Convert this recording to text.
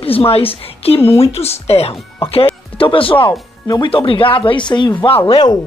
Mas que muitos erram, ok? Então, pessoal, meu muito obrigado, é isso aí, valeu!